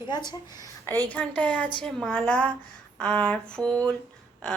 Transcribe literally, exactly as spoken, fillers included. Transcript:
ঠিক আছে। আর এইখানটায় আছে মালা আর ফুল।